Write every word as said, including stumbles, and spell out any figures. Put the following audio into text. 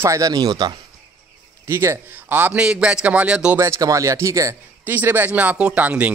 फ़ायदा नहीं होता, ठीक है। आपने एक बैच कमा लिया, दो बैच कमा लिया, ठीक है, तीसरे बैच में आपको टांग देंगे।